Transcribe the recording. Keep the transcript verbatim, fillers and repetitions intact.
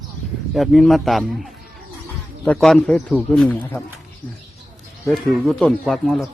แอดมินมาตาม แต่ก่อนเคยถูกอยู่นี่นะครับ เคยถูกอยู่ต้นกวักมาแล้ว